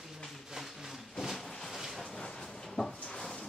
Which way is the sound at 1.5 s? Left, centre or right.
Centre.